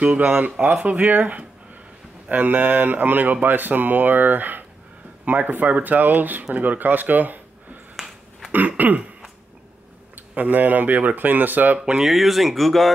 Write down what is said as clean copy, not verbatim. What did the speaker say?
GooGone off of here, and then I'm gonna go buy some more microfiber towels. We're gonna go to Costco. And then I'll be able to clean this up. When you're using GooGone,